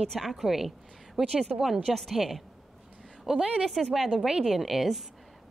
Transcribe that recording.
To Aquarry, which is the one just here. Although this is where the radiant is,